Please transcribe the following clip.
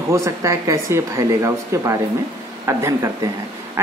हो सकता है, कैसे ये फैलेगा, उसके बारे में अध्ययन करते हैं।